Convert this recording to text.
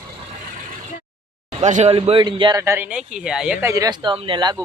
પાછી ઓલી બોયડીને જારા ઢારી નાખી છે. આ એક જ રસ્તો અમને લાગુ.